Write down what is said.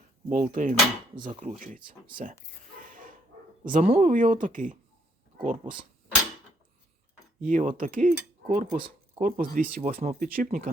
Болти, він закручується. Все. Замовив я отакий корпус. Є отакий корпус, корпус 208 підшипника.